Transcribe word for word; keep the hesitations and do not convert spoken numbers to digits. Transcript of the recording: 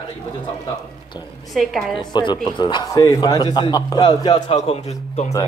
了以后就找不到了。对，谁改了不知设定？不知道。所以反正就是要要操控就动这。